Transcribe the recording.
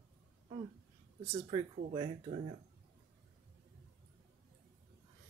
This is a pretty cool way of doing it.